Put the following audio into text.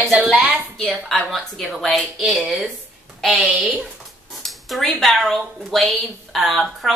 And the last gift I want to give away is a 3-barrel wave curly.